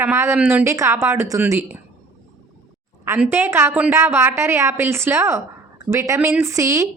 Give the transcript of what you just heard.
ప్రమాదం నుండి కాపాడుతుంది. అంతేకాకుండా వాటర్ యాపిల్స్లో విటమిన్ సి.